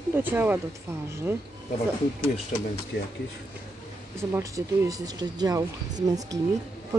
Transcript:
Do ciała, do twarzy. Zobacz, tu jeszcze męskie jakieś. Zobaczcie, tu jest jeszcze dział z męskimi. Po